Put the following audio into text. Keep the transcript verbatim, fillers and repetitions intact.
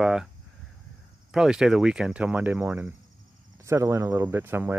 Uh, probably stay the weekend till Monday morning. Settle in a little bit somewhere.